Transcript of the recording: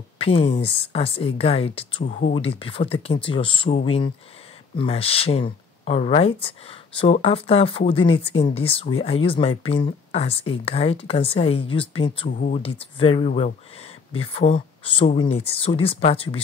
Pins as a guide to hold it before taking to your sewing machine. All right, so after folding it in this way, I use my pin as a guide. You can see I used pin to hold it very well before sewing it. So this part will be